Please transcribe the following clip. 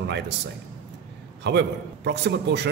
On either side. However, proximal portion